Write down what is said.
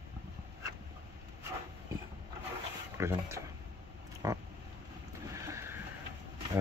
Present.